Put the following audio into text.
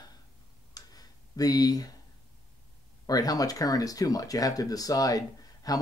All right, how much current is too much? You have to decide how